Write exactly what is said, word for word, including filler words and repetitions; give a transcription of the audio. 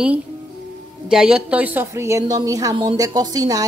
Ya yo estoy sofriendo mi jamón de cocinar.